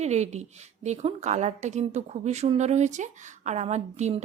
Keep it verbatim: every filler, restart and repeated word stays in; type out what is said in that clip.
Ready. দেখুন, কালারটা কিন্তু খুবই সুন্দর হয়েছে আর আমার ডিমটা।